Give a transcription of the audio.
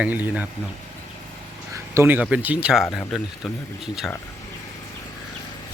งอีหลีนะครับพี่น้อง ตรงนี้ก็เป็นชิงช้านะครับเดี๋ยวนี้ตรงนี้เป็นชิงช้า